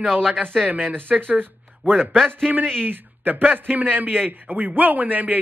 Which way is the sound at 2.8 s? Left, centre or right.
Right.